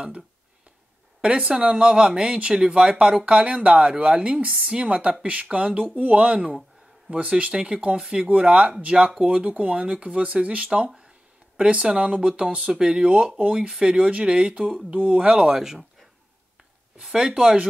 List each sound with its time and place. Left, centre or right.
1.2 s speech: centre
15.5 s speech: centre
16.9 s speech: centre